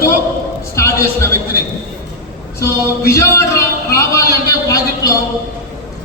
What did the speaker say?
Start చేసిన వ్యక్తిని. So Vijayawada రావాలి అంటే పాకెట్లో.